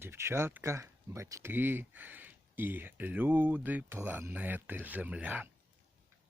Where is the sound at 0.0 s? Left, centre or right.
Right.